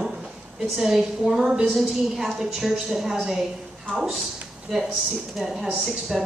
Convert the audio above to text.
It's a former Byzantine Catholic church that has a house that has 6 bedrooms.